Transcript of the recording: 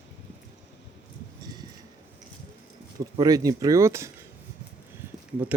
Тут передній привод.